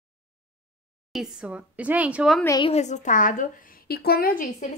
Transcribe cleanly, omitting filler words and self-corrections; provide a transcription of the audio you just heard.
Isso. Gente, eu amei o resultado. E como eu disse, ele